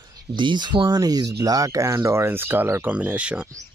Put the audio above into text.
This one is black and orange color combination.